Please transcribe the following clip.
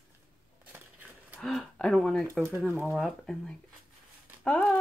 I don't want to open them all up and like,